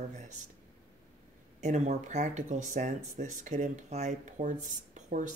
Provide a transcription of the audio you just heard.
Harvest. In a more practical sense, this could imply poor.